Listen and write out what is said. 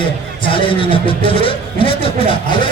ಚಾಲನೆಯನ್ನು ಕೊಟ್ಟಿದ್ರು. ಇವತ್ತು ಕೂಡ ಅವರ.